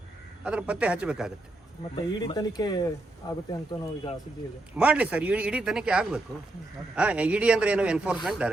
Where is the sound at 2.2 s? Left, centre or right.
Centre.